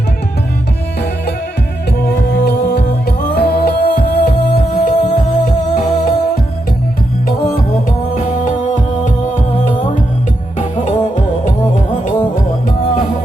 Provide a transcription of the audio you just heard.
โอ้ โอ้ โอ้ โอ้ โอ้ โอ้ โอ้ โอ้